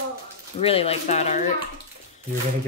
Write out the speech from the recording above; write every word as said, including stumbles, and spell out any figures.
Really like that art. You're gonna